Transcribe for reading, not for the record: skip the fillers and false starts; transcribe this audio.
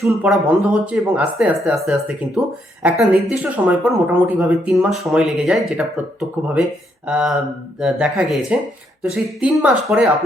চুল পড়া বন্ধ হচ্ছে এবং আস্তে আস্তে আস্তে আস্তে কিন্তু একটা নির্দিষ্ট সময় পর মোটামুটিভাবে 3 মাস সময় লেগে যায়, যেটা প্রত্যক্ষভাবে দেখা গিয়েছে। তো সেই 3 মাস পরে।